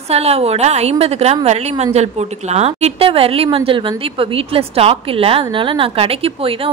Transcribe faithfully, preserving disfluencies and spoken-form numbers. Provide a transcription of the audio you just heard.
மசாலாவோட ஐம்பது கிராம் விரலி மஞ்சள் போட்டுக்கலாம். கிட்ட விரலி மஞ்சள் வந்து இப்போ வீட்டில் ஸ்டாக் இல்லை, அதனால நான் கடைக்கு போய் தான்.